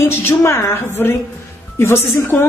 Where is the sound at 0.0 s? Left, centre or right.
Left.